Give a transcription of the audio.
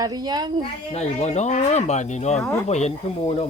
หรือยัง ได้บ่เนาะบาดนี้เนาะคือบ่เห็นคือหมู่เนาะ